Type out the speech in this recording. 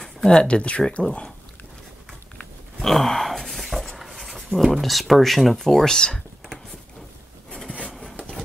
That did the trick. A little dispersion of force.